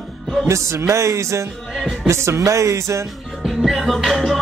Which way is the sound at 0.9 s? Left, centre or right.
Right.